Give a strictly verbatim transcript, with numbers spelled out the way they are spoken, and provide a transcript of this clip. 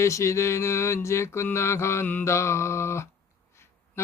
시대는 이제 끝나간다.